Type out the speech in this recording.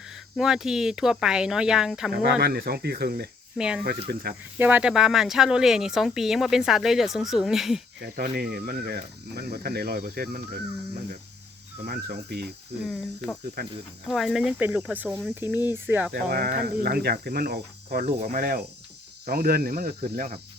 งัวที่ทั่วไปเนาะอย่างทำงัว แต่ว่ามันนี่2 ปีครึ่งเนี่ย แม่น ก็จะเป็นสัตว์ อย่าว่าแต่บามันชาโลเล่นี่2 ปียังบ่เป็นสัตว์เลยเลือดสูงๆนี่ แต่ตอนนี้มันบ่ทันได้100%มันก็ประมาณ2 ปีคือพันธุ์อื่น เพราะว่ามันยังเป็นลูกผสมที่มีเสือของ แต่ว่า พันธุ์อื่น หลังจากที่มันออกคลอดลูกออกมาแล้ว2 เดือนนี่มันก็ขึ้นแล้วครับ